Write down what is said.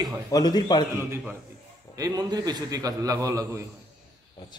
হয়। ও, নদীর পাড়ে। নদীর পাড়ে, এই মন্দিরের পেছন দিয়ে কাজ লাগোয়া লাগোয়াই হয়। আচ্ছা।